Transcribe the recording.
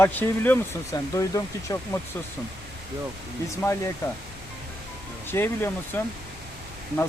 Bak şeyi biliyor musun sen? Duydum ki çok mutsuzsun. Yok. İsmail YK. Şey biliyor musun?